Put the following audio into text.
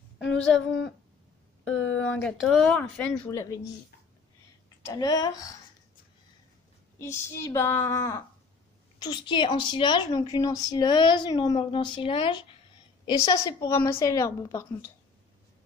Nous avons un gâteau, un fen, je vous l'avais dit tout à l'heure. Ici, ben, tout ce qui est ensilage, donc une ensileuse, une remorque d'ensilage. Et ça, c'est pour ramasser l'herbe, par contre.